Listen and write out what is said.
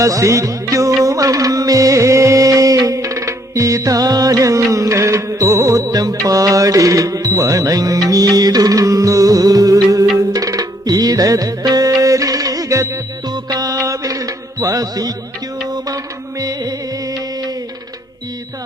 വസിക്കുമമ്മേ, ഇതാ ഞങ്ങൾ തോറ്റം പാടി വണങ്ങിടുന്നു. ഇടത്തരികത്തു കാവിൽ വസിക്കുമമ്മേ. ഇതാ.